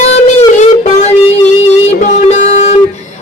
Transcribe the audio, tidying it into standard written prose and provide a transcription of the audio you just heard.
আমি পারিব না।